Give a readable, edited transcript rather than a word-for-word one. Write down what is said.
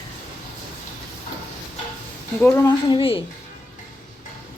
গরুর মাংস নিবি?